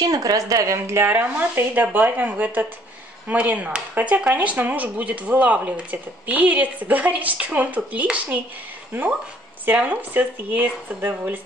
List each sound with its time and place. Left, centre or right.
0.0 s speech: right
0.8 s speech: right
1.1 s speech: right
8.9 s speech: right